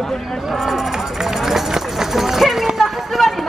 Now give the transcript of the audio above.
県民の発話に。